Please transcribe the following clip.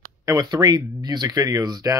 And with 3 music videos down,